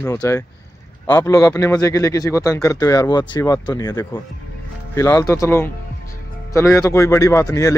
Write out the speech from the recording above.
हो चाहे, आप लोग अपने मजे के लिए किसी को तंग करते हो यार, वो अच्छी बात तो नहीं है। देखो फिलहाल तो चलो ये तो कोई बड़ी बात नहीं है।